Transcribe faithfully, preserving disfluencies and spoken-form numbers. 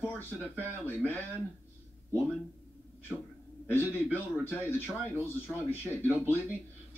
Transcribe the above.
Force in the family, man, woman, children. As any builder will tell you, the triangle is the strongest shape. You don't believe me?